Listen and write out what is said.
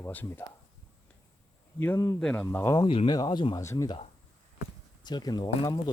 봤습니다. 이런 데는 마가목 열매가 아주 많습니다. 저렇게 노각나무도.